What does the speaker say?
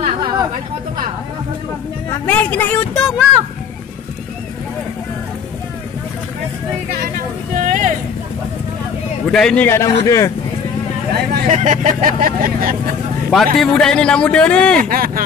Habis kena YouTube kau. Budak ini kat anak muda. Berarti budak ini anak muda ni.